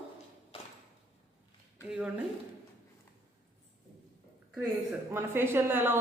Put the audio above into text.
ఇదిగోండి క్రీమ్స్. మన ఫేషియల్లో ఎలా.